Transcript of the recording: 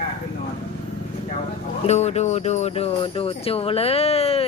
ดู ดู ดู ดู ดู โชว์เลย